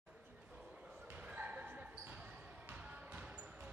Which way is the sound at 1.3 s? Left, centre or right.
Right.